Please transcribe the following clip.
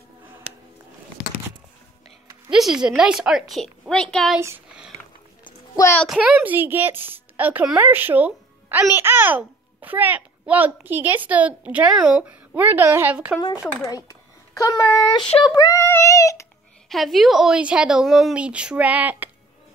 This is a nice art kit, right, guys? Well, Clumsy gets a commercial. I mean, oh, crap. While he gets the journal, we're gonna have a commercial break. Commercial break! Have you always had a lonely track?